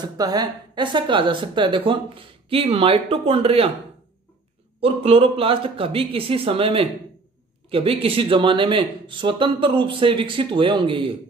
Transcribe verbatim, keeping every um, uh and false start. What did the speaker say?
सकता है, ऐसा कहा जा सकता है देखो कि माइटोकॉन्ड्रिया और क्लोरोप्लास्ट कभी किसी समय में, कभी किसी जमाने में स्वतंत्र रूप से विकसित हुए होंगे ये।